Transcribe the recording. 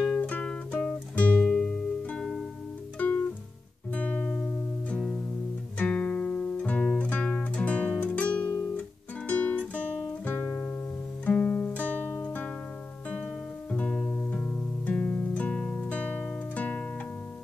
(no speech)